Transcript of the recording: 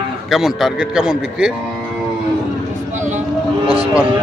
কেমন টার্গেট, কেমন বিক্রি? 55।